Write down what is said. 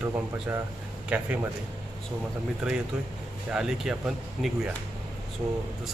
Petrol पंपाच्या कॅफेमध्ये. So माझा मित्र येतोय, ते आले की आपण निघूया. सो जसं.